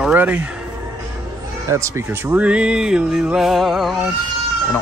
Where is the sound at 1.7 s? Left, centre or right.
Centre.